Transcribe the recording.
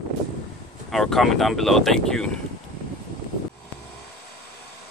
Or comment down below. Thank you.